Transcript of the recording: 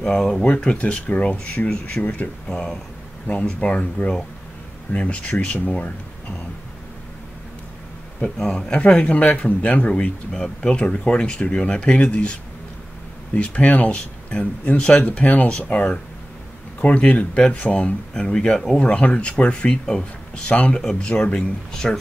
Worked with this girl. She worked at Rome's Bar and Grill. Her name is Teresa Moore. But after I had come back from Denver, we built a recording studio, and I painted these panels, and inside the panels are corrugated bed foam, and we got over 100 square feet of sound-absorbing surface.